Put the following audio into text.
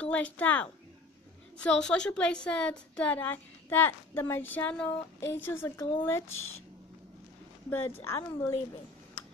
Glitched out. So Social Play said that my channel is just a glitch, but I don't believe it.